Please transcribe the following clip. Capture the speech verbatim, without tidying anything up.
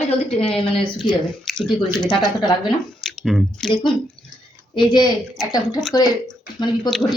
জলদি মানে শুকিয়ে যাবে, শুকিয়ে করেছি, টাটা এতটা লাগবে না। হুম। দেখুন, এই যে একটা হুটহাট করে মানে বিপদ ঘটিয়ে।